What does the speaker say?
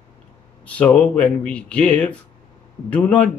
So when we give, do not